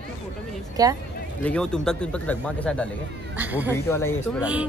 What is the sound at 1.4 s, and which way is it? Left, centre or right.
Speech, centre.